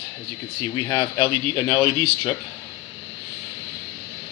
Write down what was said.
As you can see, we have an LED strip.